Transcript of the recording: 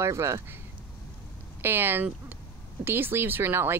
Larva. And these leaves were not like